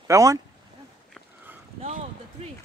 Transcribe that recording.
That one? No, the tree.